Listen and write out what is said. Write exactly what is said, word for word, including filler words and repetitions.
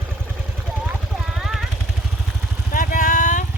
Tata.